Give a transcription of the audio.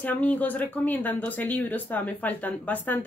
Amigos recomiendan 12 libros, todavía me faltan bastante.